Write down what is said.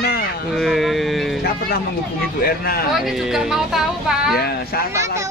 Wih. Saya pernah menghubungi Bu Erna. Oh, ini juga mau tahu, Pak. Ya, saya.